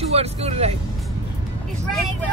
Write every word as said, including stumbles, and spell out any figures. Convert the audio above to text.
You wore to school today?